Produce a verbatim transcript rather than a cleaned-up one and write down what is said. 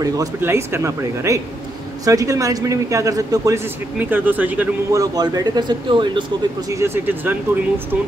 पड़ेगा, हॉस्पिटलाइज करना पड़ेगा, right. Surgical management में क्या कर सकते हो, कोलिसिस्टेक्टमी कर दो, surgical removal of gall bladder कर सकते हो। Endoscopic procedure it is done to remove stone.